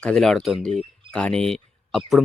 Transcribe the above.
కదిలాడుతుంది. కానీ అప్పుడు.